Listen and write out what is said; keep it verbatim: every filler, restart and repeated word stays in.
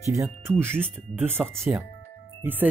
qui vient tout juste de sortir. Il s'agit